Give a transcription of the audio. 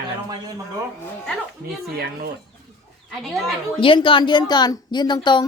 ลงมายืนบังดู มีเสียงโลด ยืนก่อน ยืนก่อน ยืนตรงๆ